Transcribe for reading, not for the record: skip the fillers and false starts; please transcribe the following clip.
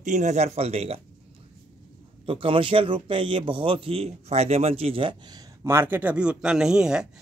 3000 फल देगा। तो कमर्शियल रूप में ये बहुत ही फ़ायदेमंद चीज़ है। मार्केट अभी उतना नहीं है।